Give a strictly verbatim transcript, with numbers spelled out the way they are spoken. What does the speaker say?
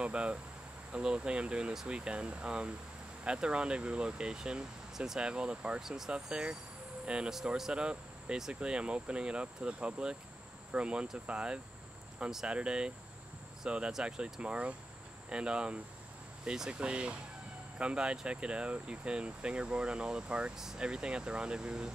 About a little thing I'm doing this weekend. Um, at the Rendezvous location, since I have all the parks and stuff there and a store set up, basically I'm opening it up to the public from one to five on Saturday, so that's actually tomorrow. And um, basically, come by, check it out. You can fingerboard on all the parks. Everything at the Rendezvous.